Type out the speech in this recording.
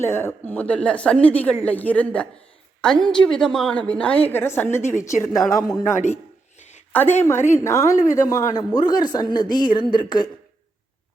முதல்ல சந்நிதிகளில் இருந்த 5 விதமான விநாயகரை சந்நிதி வச்சிருந்தாளாம் முன்னாடி. அதே மாதிரி 4 விதமான முருகர் சந்நிதி இருந்திருக்கு.